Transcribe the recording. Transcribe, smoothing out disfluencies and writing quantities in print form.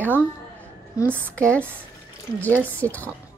نص كاس ديال ال citron.